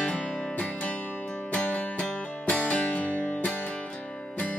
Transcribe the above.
(no speech)